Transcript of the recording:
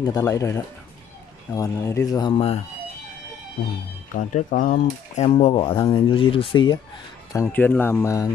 Người ta lấy rồi đó. Còn Rizzo Hama. Còn trước có em mua của thằng Mujirushi á, thằng chuyên làm.